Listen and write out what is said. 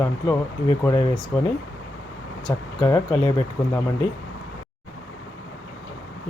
దాంట్లో ఇవి కూడా వేసుకొని చక్కగా కలియబెట్టుకుందామండి.